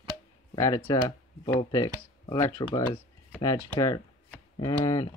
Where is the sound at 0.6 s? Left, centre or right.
Centre.